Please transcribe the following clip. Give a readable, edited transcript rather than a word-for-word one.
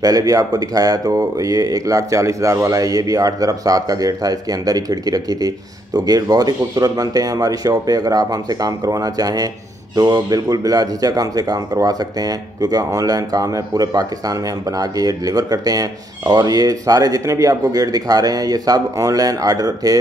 पहले भी आपको दिखाया। तो ये 1,40,000 वाला है, ये भी 8x7 का गेट था, इसके अंदर ही खिड़की रखी थी। तो गेट बहुत ही खूबसूरत बनते हैं हमारी शॉप पे। अगर आप हमसे काम करवाना चाहें तो बिल्कुल बिला झिझक हमसे काम करवा सकते हैं, क्योंकि ऑनलाइन काम है, पूरे पाकिस्तान में हम बना के ये डिलीवर करते हैं। और ये सारे जितने भी आपको गेट दिखा रहे हैं ये सब ऑनलाइन आर्डर थे।